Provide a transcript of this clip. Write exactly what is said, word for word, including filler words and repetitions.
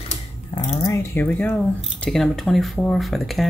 All right, here we go. Ticket number twenty-four for the cash.